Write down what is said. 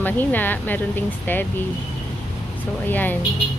Mahina, meron ding steady. So, ayan.